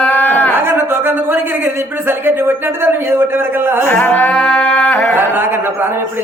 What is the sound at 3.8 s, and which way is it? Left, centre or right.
Music, left.